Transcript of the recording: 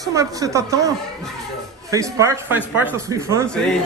Mas você tá tão... Faz parte da sua infância, hein?